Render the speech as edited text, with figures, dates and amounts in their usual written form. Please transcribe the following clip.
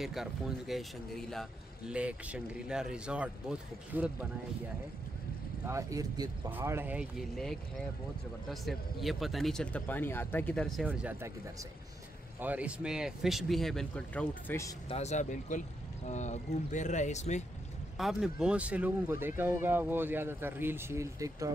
आखिरकार पहुंच गए शंग्रीला लेक, शंग्रीला रिजॉर्ट बहुत खूबसूरत बनाया गया है। इर्द गिर्द पहाड़ है, ये लेक है, बहुत ज़बरदस्त है। ये पता नहीं चलता पानी आता किधर से और जाता किधर से। और इसमें फ़िश भी है, बिल्कुल ट्राउट फ़िश ताज़ा, बिल्कुल घूम फिर रहा है इसमें। आपने बहुत से लोगों को देखा होगा, वो ज़्यादातर रील शील टिकटॉक।